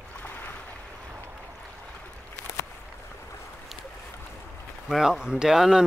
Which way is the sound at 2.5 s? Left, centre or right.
Left.